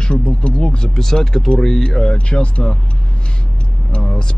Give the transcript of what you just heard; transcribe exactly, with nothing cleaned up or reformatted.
Болтовлог записать, который э, часто э,